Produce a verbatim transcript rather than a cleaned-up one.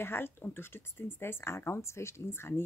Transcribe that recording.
Halt, unterstützt uns das auch ganz fest in unserer.